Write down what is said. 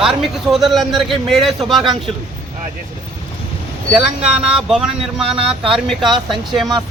కార్మిక సోదరులందరికీ మేడే శుభాకాంక్షలు. తెలంగాణ భవన నిర్మాణ కార్మిక సంక్షేమ.